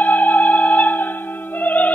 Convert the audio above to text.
(no speech)